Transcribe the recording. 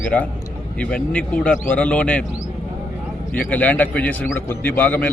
దగ్గర ఇవన్నీ కూడా త్వరలోనే ఈ యొక్క ల్యాండ్ అక్విజిషన్ కూడా కొద్ది భాగమే.